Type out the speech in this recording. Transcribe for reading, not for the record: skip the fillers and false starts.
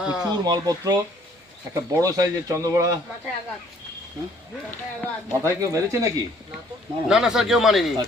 প্রচুর মালপত্র, একটা বড় সাইজের চন্দ্রবড়া। মাথায় কেউ মেরেছে নাকি? না না স্যার, কেউ মানেনি।